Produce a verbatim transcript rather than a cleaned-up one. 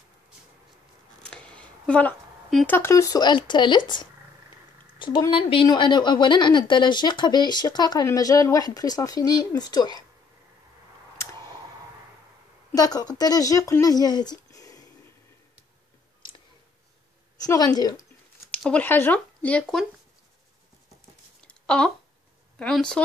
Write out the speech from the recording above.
Voilà، ننتقلوا للسؤال الثالث. طلبوا منا نبينوا أنا اولا ان الدالة g قابلة للاشتقاق على المجال واحد plus l'infini مفتوح. D'accord، الدالة g قلنا هي هذه. شنو غنديرو؟ أول حاجة ليكن A عنصر.